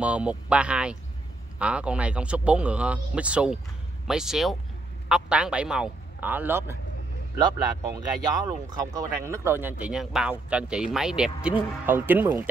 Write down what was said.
M132. Đó, con này công suất 4 ngựa ha, Mitsu, máy xéo, ốc tán 7 màu. Đó, lớp này, lớp là còn ga gió luôn, không có răng nứt đâu nha anh chị nha. Bao cho anh chị máy đẹp hơn 90%.